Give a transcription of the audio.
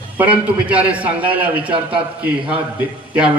परंतु बिचारे सांगायला विचारतात की हा त्या.